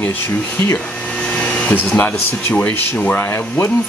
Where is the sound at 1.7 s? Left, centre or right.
Left.